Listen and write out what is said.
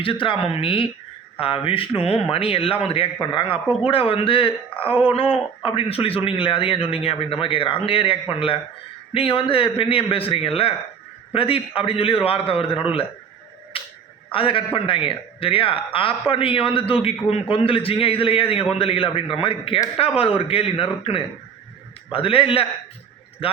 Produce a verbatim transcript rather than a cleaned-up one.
Vichitra mummy, Vishnu, மணி எல்லாம் வந்து react பண்ணுறாங்க. அப்போ கூட வந்து ஓ நோ அப்படின்னு சொல்லி சொன்னீங்களே, அது ஏன் சொன்னீங்க அப்படின்ற மாதிரி கேட்குறாங்க. அங்கேயே ரியாக்ட் பண்ணல. நீங்கள் வந்து பெண்ணியம் பேசுகிறீங்கல்ல, பிரதீப் அப்படின்னு சொல்லி ஒரு வார்த்தை வருது நடுவில், அதை கட் பண்ணிட்டாங்க. சரியா? அப்போ நீங்கள் வந்து தூக்கி கொ கொந்தளிச்சிங்க, இதில் ஏன் நீங்கள் கொந்தளிக்கல அப்படின்ற மாதிரி கேட்டால் பாரு ஒரு கேள்வி நறுக்குன்னு, பதிலே இல்லை.